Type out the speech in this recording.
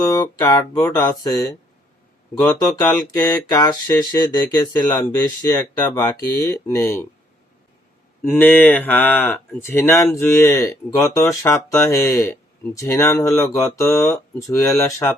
Cardboard আছে। গতকালকে কাজ শেষে দেখেছিলাম বেশি একটা বাকি নেই। নে হ্যাঁ, ঝিনান জুয়ে গত সপ্তাহে, ঝিনান হলো গত, ঝুয়েলা।